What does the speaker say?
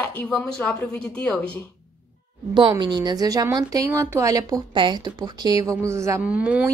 E vamos lá pro vídeo de hoje. Bom, meninas, eu já mantenho a toalha por perto porque vamos usar